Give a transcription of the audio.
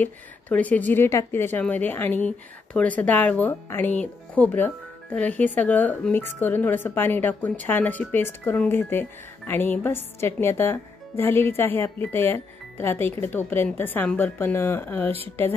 थोडेसे जिरे टाकते त्याच्यामध्ये आणि थोडंसं डाळवं आणि खोबरं. तर हे सगळं मिक्स करून थोडंसं पाणी टाकून छान अशी पेस्ट करून घेते आणि बस चटणी आता झालेलीच आहे आपली तयार. तर आता इकडे तोपर्यंत सांबर पण शिट्ट्या.